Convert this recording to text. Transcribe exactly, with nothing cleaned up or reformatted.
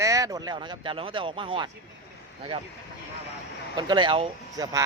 โดนแล้วนะครับอาจารย์เราก็จะออกมาหอด นะครับ มันก็เลยเอาเสื้อผ้า